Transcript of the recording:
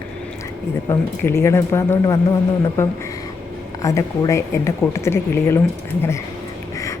ഇതിപ്പം കിളികളിപ്പം അതുകൊണ്ട് വന്ന് വന്ന് വന്നപ്പം അതിന്റെ കൂടെ എന്റെ കൂട്ടത്തിൽ കിളികളും അങ്ങനെ.